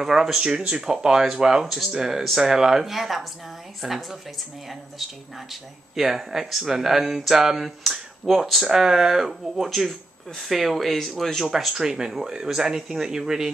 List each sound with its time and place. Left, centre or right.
0.0 s speech: centre
0.4 s speech: right; by 4.2 s centre
5.5 s speech: centre
8.6 s speech: centre
9.8 s speech: centre
11.7 s speech: centre